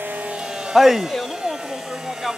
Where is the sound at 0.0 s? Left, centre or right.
Right.